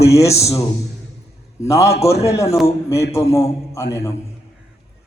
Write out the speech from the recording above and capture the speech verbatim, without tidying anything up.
యేసు, నా గొర్రెలను మేపుము అనెను.